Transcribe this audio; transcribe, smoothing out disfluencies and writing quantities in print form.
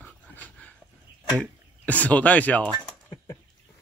欸，手太小。